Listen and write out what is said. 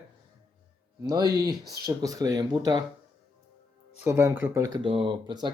No i szybko skleiłem buta. Schowałem kropelkę do plecaka.